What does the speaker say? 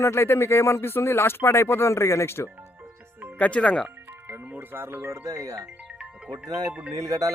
ఉన్నట్లయితే మీకు ఏమనిపిస్తుంది? లాస్ట్ పార్ట్ అయిపోతుంది అంటారు ఇక నెక్స్ట్ ఖచ్చితంగా. 2-3 సార్లు కొడితే ఇక కొట్టినా ఇప్పుడు నీళ్ళు కట్టాలి.